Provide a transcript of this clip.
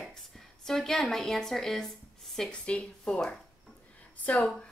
So again, my answer is 64. So